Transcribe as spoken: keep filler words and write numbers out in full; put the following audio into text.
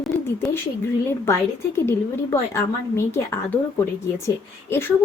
দিতে এসে গ্রিলের বাইরে থেকে ডেলিভারি বয় আমার মেয়েকে আদরও করে গিয়েছে। এসব।